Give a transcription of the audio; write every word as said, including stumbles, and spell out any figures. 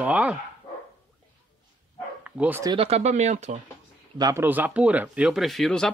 Ó. Gostei do acabamento, ó. Dá pra usar pura. Eu prefiro usar